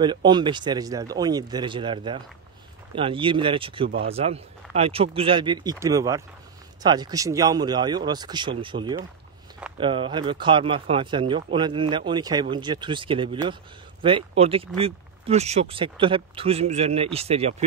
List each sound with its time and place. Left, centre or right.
0.0 s speech: centre